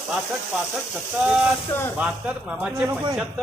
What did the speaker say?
65, 65, 70, 72, मामाचे 75.